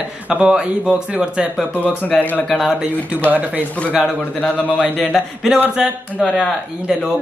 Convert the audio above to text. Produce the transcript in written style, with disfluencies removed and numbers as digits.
അപ്പോൾ ഈ ബോക്സിൽ കുറച്ച് പേപ്പർ ബോക്സും കാര്യങ്ങളൊക്കെയാണ്. അവരുടെ യൂട്യൂബ്, അവരുടെ ഫേസ്ബുക്ക് ഒക്കെ അവിടെ കൊടുത്തിട്ട് അത് നമ്മൾ മൈൻഡ് ചെയ്യേണ്ട. പിന്നെ കുറച്ച് എന്താ പറയുക, ഇതിന്റെ.